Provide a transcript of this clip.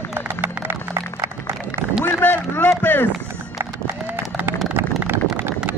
Wilmer López.